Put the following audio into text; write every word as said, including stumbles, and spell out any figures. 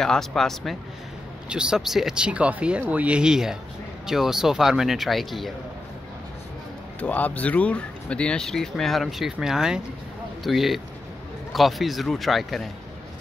आसपास में जो सबसे अच्छी कॉफ़ी है वो यही है जो सो फार मैंने ट्राई की है। तो आप ज़रूर मदीना शरीफ में, हरम शरीफ में आएँ तो ये कॉफ़ी ज़रूर ट्राई करें।